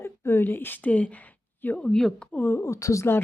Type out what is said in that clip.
Böyle işte yok, yok o 30'lar.